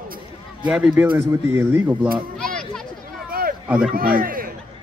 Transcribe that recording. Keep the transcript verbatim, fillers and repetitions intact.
Gabby Billings with the illegal block. Oh, they're complaining.